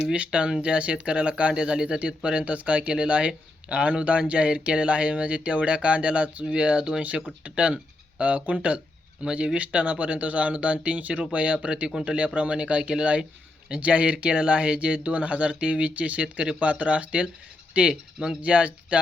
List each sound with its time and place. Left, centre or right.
0.1 s speech: right